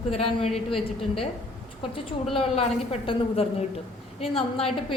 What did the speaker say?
കുതിരാൻ വേണ്ടിയിട്ട് വെച്ചിട്ടുണ്ട്. കുറച്ച് ചൂടുള്ള വെള്ളമാണെങ്കിൽ പെട്ടെന്ന് കുതിർന്ന് കിട്ടും. ഇനി നന്നായിട്ട്.